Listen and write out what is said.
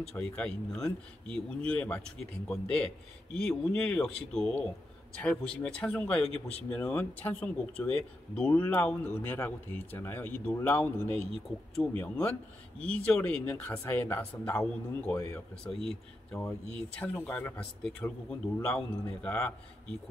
저희가 있는 이 운율에 맞추게 된 건데, 이 운율 역시도 잘 보시면 찬송가 여기 보시면은 찬송곡조에 놀라운 은혜라고 돼 있잖아요. 이 놀라운 은혜, 이 곡조명은 2절에 있는 가사에 나오는 거예요. 그래서 이 찬송가를 봤을 때 결국은 놀라운 은혜가 이